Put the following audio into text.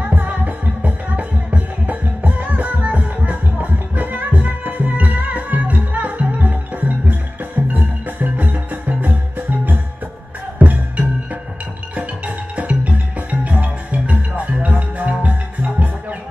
รอบนะครับพี่น้อง